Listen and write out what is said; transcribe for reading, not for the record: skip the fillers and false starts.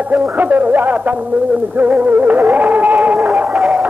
الخضر يا تمي نجوم.